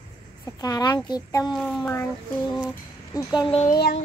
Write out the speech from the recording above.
Sekarang kita mau mancing ikan lele yang